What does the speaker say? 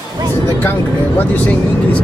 This is the cancre. What do you say in English?